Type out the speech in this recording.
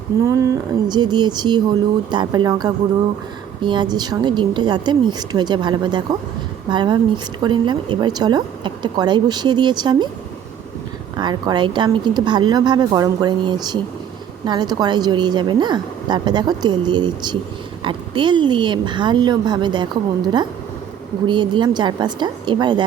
নুন যে দিয়েছি, হলুদ, তারপর লঙ্কা গুঁড়ো, পেঁয়াজের সঙ্গে ডিমটা যাতে মিক্সড হয়ে যায় ভালোভাবে। দেখো ভালোভাবে মিক্সড করে নিলাম। এবার চলো একটা কড়াই বসিয়ে দিয়েছি আমি, আর কড়াইটা আমি কিন্তু ভালোভাবে গরম করে নিয়েছি, নাহলে তো কড়াই জড়িয়ে যাবে না। তারপর দেখো তেল দিয়ে দিচ্ছি, আর তেল দিয়ে ভালোভাবে দেখো বন্ধুরা ঘুরিয়ে দিলাম চারপাশটা। এবারে।